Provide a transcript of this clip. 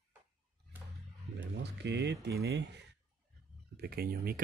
Vemos que tiene un pequeño micrófono.